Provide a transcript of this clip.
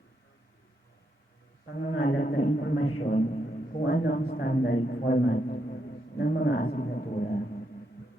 Pangangalap ng impormasyon kung ano ang standard format ng mga asignatura.